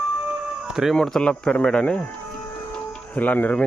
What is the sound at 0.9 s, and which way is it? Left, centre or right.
Speech, centre.